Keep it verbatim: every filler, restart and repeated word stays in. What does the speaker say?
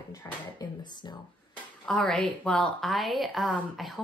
I can try that in the snow. All right, well, I, um, I hope